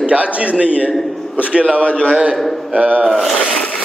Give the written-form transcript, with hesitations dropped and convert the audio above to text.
क्या चीज़ नहीं है। उसके अलावा जो है।